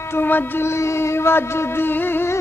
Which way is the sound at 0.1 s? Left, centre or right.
Left.